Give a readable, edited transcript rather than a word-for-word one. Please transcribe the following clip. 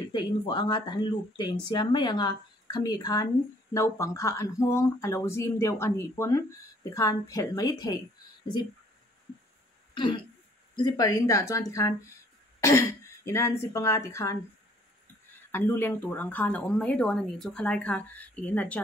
Te in vuah anga tah hian loop te in siam mai anga khami khan naupang kha an nghawng alo zim deuh anih pawn tikhan phelh mai theih zip zipper in dah chuan tikhan in an zip anga tikhan an lu leng tur ang khan a awm mai dawn a nih chu khalai kha ih in adjust.